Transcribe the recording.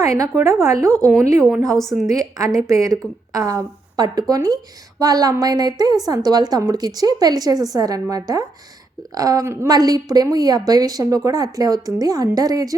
అయినా కూడా వాళ్ళు only own house ఉంది అనే పేరుకు పట్టుకొని వాళ్ళ అమ్మాయినైతే సంతు వాళ్ళ తమ్ముడికి ఇచ్చి పెళ్లి చేసేసారనమాట. మళ్ళీ ఇప్పుడేమో ఈ అబ్బాయి విషయంలో కూడా అట్లే అవుతుంది. Under age.